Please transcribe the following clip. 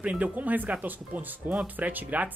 Aprendeu como resgatar os cupons de desconto, frete grátis.